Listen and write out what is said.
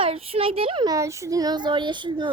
Şuna gidelim mi? Şu dinozor, yeşil dinozor.